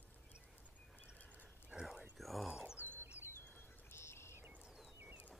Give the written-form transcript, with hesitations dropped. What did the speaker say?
There we go.